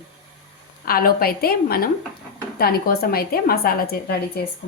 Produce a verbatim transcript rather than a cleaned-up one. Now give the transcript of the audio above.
ఆలోపు అయితే మనం దానికోసం అయితే మసాలా రెడీ చేసుకుందాం.